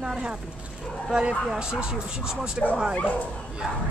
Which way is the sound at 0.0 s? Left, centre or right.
Centre.